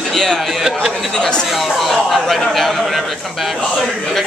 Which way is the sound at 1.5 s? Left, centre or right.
Centre.